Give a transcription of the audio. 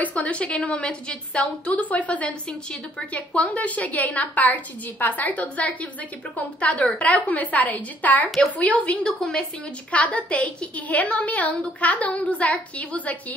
Quando eu cheguei no momento de edição, tudo foi fazendo sentido, porque quando eu cheguei na parte de passar todos os arquivos aqui pro computador pra eu começar a editar, eu fui ouvindo o comecinho de cada take e renomeando cada um dos arquivos aqui.